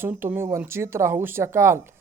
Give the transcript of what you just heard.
तुम्ही वंचित राहू शकाल.